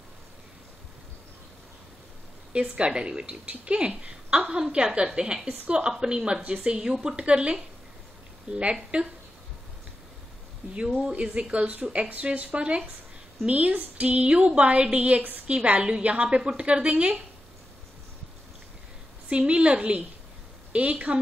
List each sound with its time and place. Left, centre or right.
2.7 s a woman's voice: centre
11.0 s a woman's voice: centre
19.2 s a woman's voice: right